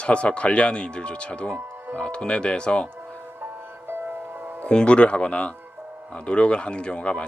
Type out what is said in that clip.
서서 관리하는 이들조차도 돈에 대해서 공부를 하거나 노력을 하는 경우가 많이.